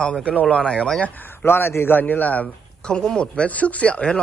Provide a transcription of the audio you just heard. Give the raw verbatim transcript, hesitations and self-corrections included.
Về cái lô loa này các bác nhé. Loa này thì gần như là không có một vết xước sẹo hết.